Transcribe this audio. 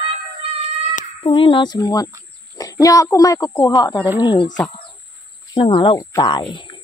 Pun na semua. Nya aku mai ku kuhak tadi mi sa. Nengah utai.